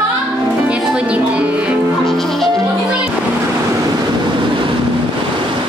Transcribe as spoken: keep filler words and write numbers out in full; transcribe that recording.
예쁜이들.